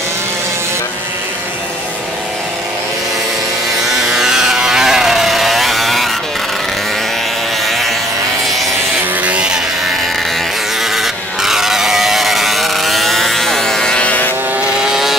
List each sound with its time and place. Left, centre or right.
4.1 s vehicle: centre
7.6 s toothbrush: centre
9.2 s vehicle: centre
11.0 s vehicle: centre; by 14.3 s left
14.9 s vehicle: centre